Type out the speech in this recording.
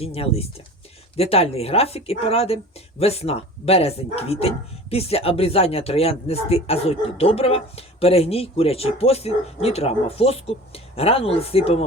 Листя. Детальний графік і поради. Весна, березень, квітень. Після обрізання троянд внести азотні добрива, перегній, курячий послід, нітроамофоску, гранули сипемо.